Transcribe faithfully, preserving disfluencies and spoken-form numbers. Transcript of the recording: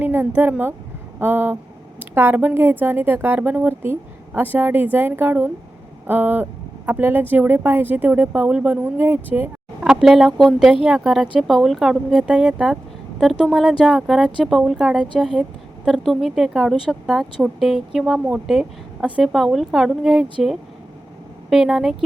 आणि नंतर मग कार्बन घ्यायचं आणि त्या कार्बनवरती अशा डिझाईन काढून आपल्याला जेवढे पाहिजे तेवढे पाऊल बनवून घ्यायचे. आपल्याला कोणत्याही आकाराचे पाऊल काढून घेता येतात. तर तुम्हाला ज्या आकाराचे पाऊल काढायचे आहेत तर तुम्ही ते काढू शकता. छोटे किंवा मोठे असे पाऊल काढून घ्यायचे पेनाने.